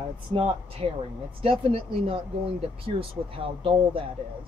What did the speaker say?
It's not tearing. It's definitely not going to pierce with how dull that is.